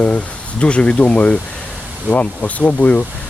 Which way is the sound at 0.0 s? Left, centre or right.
Left.